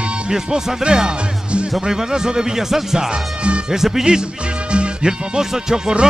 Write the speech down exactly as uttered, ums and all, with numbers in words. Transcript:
Mi esposa Andrea, sobre el de Villa Salsa, ese Pillín y el famoso Chocorrón.